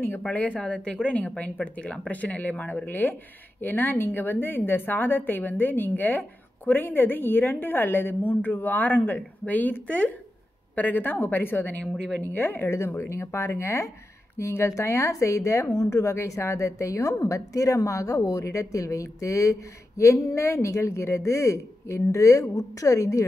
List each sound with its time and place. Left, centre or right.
0.2 s a woman's voice: left
11.8 s speech: centre
12.2 s a woman's voice: left
20.0 s a woman's voice: left